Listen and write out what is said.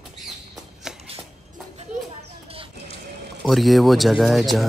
और ये वो जगह है जहाँ।